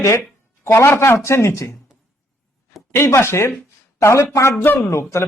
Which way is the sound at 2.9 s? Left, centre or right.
Left.